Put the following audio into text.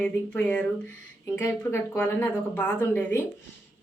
ఎదిగిపోయారు, ఇంకా ఎప్పుడు కట్టుకోవాలని అదొక బాధ ఉండేది.